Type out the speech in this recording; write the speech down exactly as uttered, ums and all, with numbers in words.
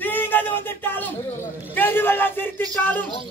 தீங்கது வந்துட்டாலும் தெருவெல்லாம் சிரித்திட்டாலும்.